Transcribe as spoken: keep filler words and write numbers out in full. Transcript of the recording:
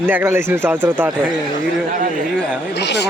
ఎన్ని ఎకరాలు వేసిన సంవత్సరం తోట? ఇరవై ఇరవై ముప్పై.